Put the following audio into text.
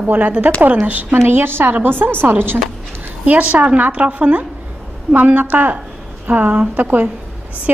Bo'ladida ko'rinish. Mana Yer shari bo'lsa, misol uchun, Yer sharini atrofini mana bunaqa такой.